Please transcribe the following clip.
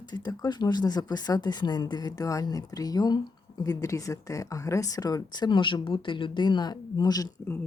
І також можна записатись на індивідуальний прийом, відрізати агресора. Це може бути людина, може.